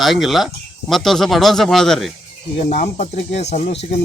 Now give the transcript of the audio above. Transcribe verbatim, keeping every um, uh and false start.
ಆಗಂಗಿಲ್ಲ. ಮತ್ತು ಅವ್ರು ಸ್ವಲ್ಪ ಅಡ್ವಾನ್ಸ್ ಭಾಳ ಅದಾರ ರೀ. ಈಗ ನಾಮಪತ್ರಿಕೆ ಸಲ್ಲಿಸೋಕ್ಕಿಂತ.